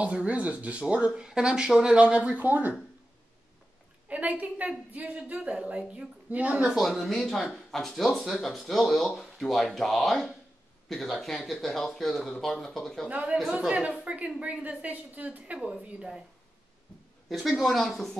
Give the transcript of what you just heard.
All there is is disorder, and I'm showing it on every corner. And I think that you should do that. Like you know. Wonderful. In the meantime, I'm still sick. I'm still ill. Do I die because I can't get the health care that the Department of Public Health? No, then who's gonna freaking bring this issue to the table if you die? It's been going on for